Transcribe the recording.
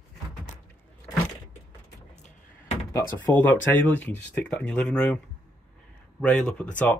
That's a fold-out table. You can just stick that in your living room. Rail up at the top.